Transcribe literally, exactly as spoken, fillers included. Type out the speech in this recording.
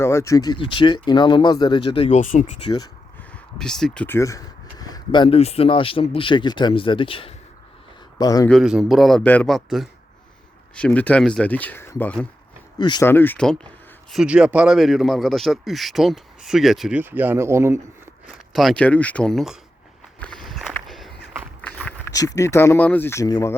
Çünkü içi inanılmaz derecede yosun tutuyor. Pislik tutuyor. Ben de üstünü açtım. Bu şekil temizledik. Bakın görüyorsunuz buralar berbattı. Şimdi temizledik. Bakın. üç tane üç ton. Sucuya para veriyorum arkadaşlar. üç ton su getiriyor. Yani onun tankeri üç tonluk. Çiftliği tanımanız için diyorum.